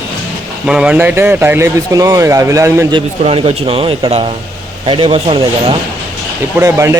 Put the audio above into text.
మన బండి అయితే టైర్లు వేపించుకున్నాం. ఇక విలాజ్మెంట్ చేపించుకోవడానికి వచ్చినాం ఇక్కడ hitech bus stand దగ్గర. ఇప్పుడే బండి.